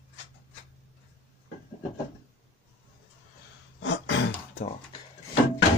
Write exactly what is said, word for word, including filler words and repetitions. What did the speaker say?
Так.